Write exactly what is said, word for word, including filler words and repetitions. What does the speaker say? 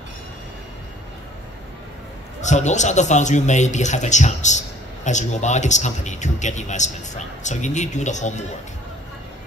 So those are the funds you maybe have a chance as a robotics company to get investment from. So you need to do the homework.